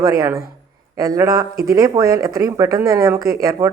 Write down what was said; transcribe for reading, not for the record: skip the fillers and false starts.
പറയാണ്, അല്ലടാ, ഇതിലേ പോയാൽ എത്രയും പെട്ടെന്ന് തന്നെ നമുക്ക് എയർപോർട്ട്.